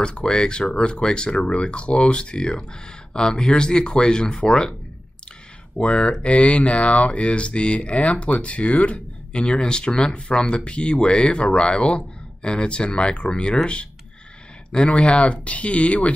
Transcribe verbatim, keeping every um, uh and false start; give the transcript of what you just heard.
Earthquakes or earthquakes that are really close to you. Um, here's the equation for it, where A now is the amplitude in your instrument from the P wave arrival, and it's in micrometers. Then we have T, which